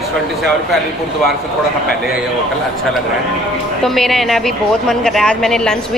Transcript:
27 पे अलीपुरद्वार से थोड़ा सा पहले है ये होटल, अच्छा लग रहा है। तो मेरा है ना अभी बहुत मन कर रहा है, आज मैंने लंच भी